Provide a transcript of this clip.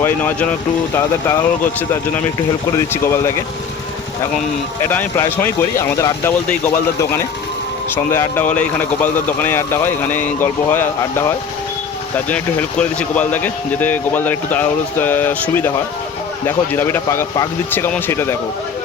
সবাই নেওয়ার জন্য একটু তাড়াতাড়ি তাড়াহুড়ো করছে, তার জন্য আমি একটু হেল্প করে দিচ্ছি গোপালদাকে। এখন এটা আমি প্রায় সময় করি। আমাদের আড্ডা বলতে এই গোপালদার দোকানে সন্ধ্যায় আড্ডা হলে এখানে গোপালদার দোকানে আড্ডা হয়, এখানে গল্প হয়, আড্ডা হয়। তার জন্য একটু হেল্প করে দিচ্ছি গোপালদাকে, যাতে গোপালদার একটু তাড়াহুড়ো সুবিধা হয়। দেখো জিলাপিটা পাক দিচ্ছে কেমন সেটা দেখো।